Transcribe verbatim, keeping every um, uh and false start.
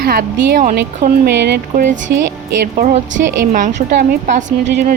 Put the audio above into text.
হাত দিয়ে অনেকক্ষণ ম্যারিনেট করেছি। এরপর হচ্ছে এই মাংসটা আমি পাঁচ মিনিটের জন্য।